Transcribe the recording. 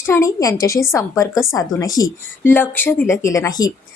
ठाणे यांच्याशी संपर्क साधूनही लक्ष दिलं गेलं नाही.